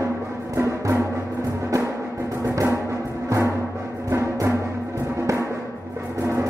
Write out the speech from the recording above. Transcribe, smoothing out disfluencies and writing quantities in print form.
(no speech)